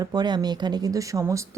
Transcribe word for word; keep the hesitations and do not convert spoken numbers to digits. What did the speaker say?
তারপরে আমি এখানে কিন্তু সমস্ত।